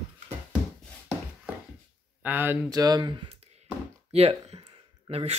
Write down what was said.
And yeah, there is.